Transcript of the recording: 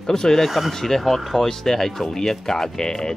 咁所以咧，今次咧 Hot Toys 咧喺做呢一架嘅。